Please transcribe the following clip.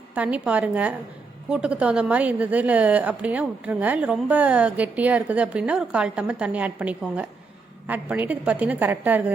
தண்ணி பாருங்கள், கூட்டுக்கு தகுந்த மாதிரி இந்த இதில் அப்படின்னா விட்டுருங்க. இல்லை ரொம்ப கெட்டியாக இருக்குது அப்படின்னா ஒரு 1/4 டம்ளர் தண்ணி ஆட் பண்ணிக்கோங்க. ஆட் பண்ணிவிட்டு இது பார்த்திங்கன்னா கரெக்டாக இருக்குது.